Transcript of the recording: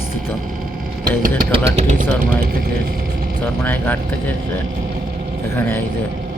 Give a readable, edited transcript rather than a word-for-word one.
অবস্থিত। এই যে ট্রলারটি চরমোনাই ঘাট থেকে এসে এখানে এই যে।